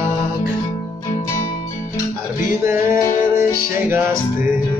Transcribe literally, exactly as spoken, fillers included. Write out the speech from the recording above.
A River llegaste.